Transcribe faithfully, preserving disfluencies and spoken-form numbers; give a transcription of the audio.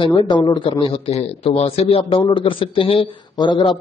Assignment download करने होते हैं, तो वहां से भी आप डाउनलोड कर सकते हैं। और अगर आप।